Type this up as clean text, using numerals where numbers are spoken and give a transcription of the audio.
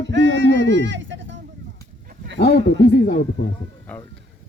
Be on your knee. Out. This is out person. Out.